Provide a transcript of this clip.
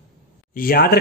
याद।